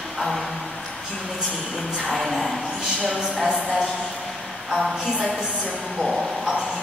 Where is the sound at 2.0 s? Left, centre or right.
Centre.